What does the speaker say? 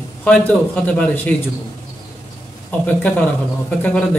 হয়তো হতে পারে সেই যুবক। অপেক্ষা করা হলো, অপেক্ষা করে।